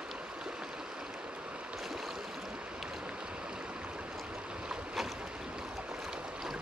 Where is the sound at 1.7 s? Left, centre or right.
Centre.